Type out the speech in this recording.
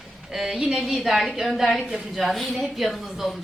Yine liderlik, önderlik yapacağını, yine hep yanımızda olacağını.